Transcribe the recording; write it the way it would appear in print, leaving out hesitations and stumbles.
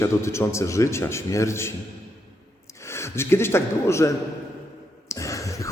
Dotyczące życia, śmierci. Kiedyś tak było, że